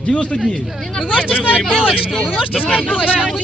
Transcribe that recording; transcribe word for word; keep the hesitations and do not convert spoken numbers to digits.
девяносто дней. Вы можете сказать точно, вы можете сказать точно.